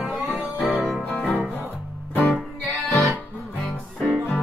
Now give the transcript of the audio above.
Get that mix.